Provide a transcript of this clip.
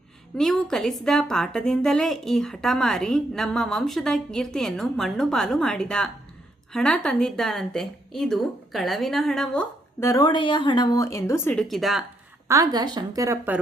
ನೀವು ಕಲಿಸಿದ ಪಾಠದಿಂದಲೇ ಈ ಹಠಮಾರಿ ನಮ್ಮ ವಂಶದ ಕೀರ್ತಿಯನ್ನು ಮಣ್ಣುಪಾಲು ಮಾಡಿದ. ಹಣ ತಂದಿದ್ದಾನಂತೆ. ಇದು ಕಳವಿನ ಹಣವೋ ದರೋಡೆಯ ಹಣವೋ ಎಂದು ಸಿಡುಕಿದ. ಆಗ ಶಂಕರಪ್ಪರು.